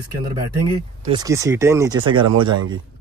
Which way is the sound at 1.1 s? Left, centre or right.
Centre.